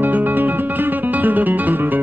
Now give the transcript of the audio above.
(no speech)